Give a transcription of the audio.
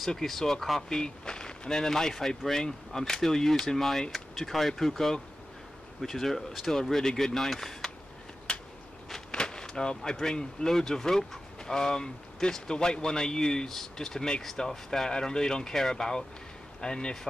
Silky Saw copy, and then the knife I bring. I'm still using my Jääkäripuukko, which is still a really good knife. I bring loads of rope. The white one I use just to make stuff that I really don't care about, and if